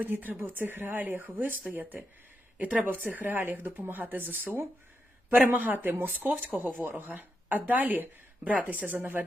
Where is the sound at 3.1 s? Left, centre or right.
Right.